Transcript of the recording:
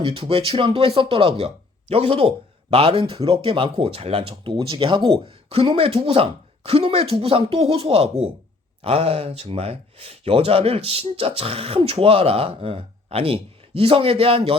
유튜브에 출연도 했었더라고요. 여기서도 말은 더럽게 많고 잘난 척도 오지게 하고 그놈의 두부상, 그놈의 두부상 또 호소하고, 아 정말 여자를 진짜 참 좋아하라. 아니 이성에 대한